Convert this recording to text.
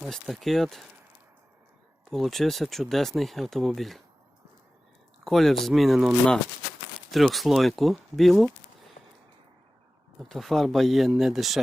Ось такий от получився чудесний автомобіль. Колір змінено на трьохслойку білу. Тобто фарба є не дешева.